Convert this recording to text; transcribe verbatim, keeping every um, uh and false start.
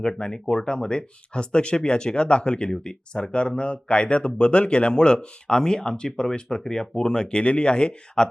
संघटनांनी कोर्टामध्ये हस्तक्षेप याचिका दाखल केली होती. सरकारनं कायद्यात बदल केल्यामुळं आम्ही आमची प्रवेश प्रक्रिया पूर्ण केलेली आहे.